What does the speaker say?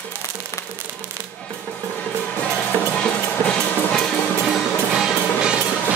(no speech)